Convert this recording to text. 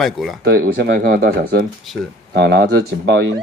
麦克了。对，无线麦克风大小声。是。啊，然后这是警报音。